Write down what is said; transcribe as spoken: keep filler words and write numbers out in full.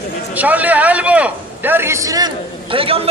Charlie Hebdo dergisinin peygamber.